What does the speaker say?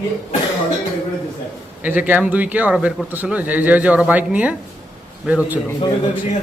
এই যে ক্যাম্প 2কে ওরা বের করতেছিল, এই যে ওরা বাইক নিয়ে বের হচ্ছিল।